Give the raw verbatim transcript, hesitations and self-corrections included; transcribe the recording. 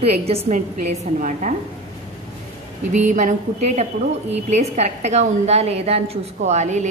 Adjustment place అనమాట. ఇవి మనం కుట్టేటప్పుడు ఈ ప్లేస్ కరెక్ట్గా ఉందా లేదా అని చూసుకోవాలి.